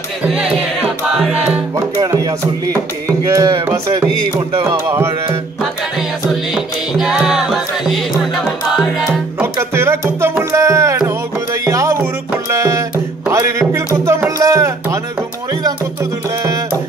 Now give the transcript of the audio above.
வக்கனையா சொல்லிட்டீங்க வசதி கொண்டவன் வாழ. நோக்கத்தில குத்தமுள்ள நோகுதையா ஊருக்குள்ள, அறிவிப்பில் குத்தமுள்ள அணுகுமுறைதான் குத்துதுல்ல.